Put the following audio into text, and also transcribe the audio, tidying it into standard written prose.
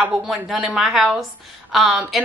I would want done in my house. And